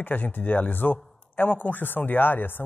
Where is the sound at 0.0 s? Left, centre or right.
Left.